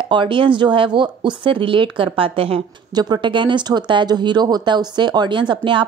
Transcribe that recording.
Audience जो है वो उससे रिलेट कर पाते हैं। जो प्रोटैगनिस्ट होता है, जो हीरो होता है, उससे ऑडियंस अपने आप।